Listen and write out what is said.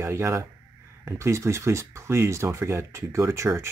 Yada yada. And please, please, please, please don't forget to go to church.